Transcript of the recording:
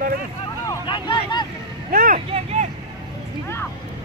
Nah.